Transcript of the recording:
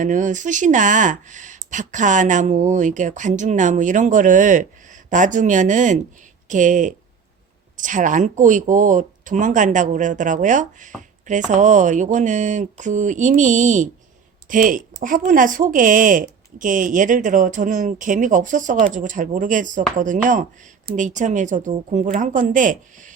숯이나 박하나무, 이렇게 관죽나무 이런 거를 놔두면은 이렇게 잘 안 꼬이고 도망간다고 그러더라고요. 그래서 요거는 그 이미 화분나 속에 이게 예를 들어 저는 개미가 없었어 가지고 잘 모르겠었거든요. 근데 이참에 저도 공부를 한 건데.